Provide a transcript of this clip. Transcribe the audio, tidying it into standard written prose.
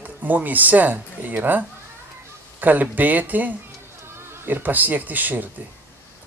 Mumyse, kai yra, kalbėti ir pasiekti širdį.